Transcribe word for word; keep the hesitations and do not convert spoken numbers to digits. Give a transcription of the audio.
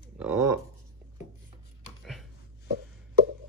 Đó.